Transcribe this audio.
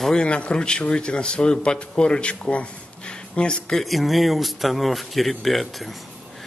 Вы накручиваете на свою подкорочку несколько иные установки, ребята.